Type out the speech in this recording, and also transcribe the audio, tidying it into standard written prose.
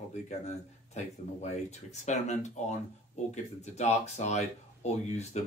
Probably going to take them away to experiment on, or give them to Darkseid, or use them.